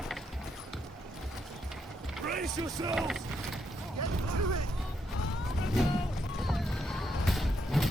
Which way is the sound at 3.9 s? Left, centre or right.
Right.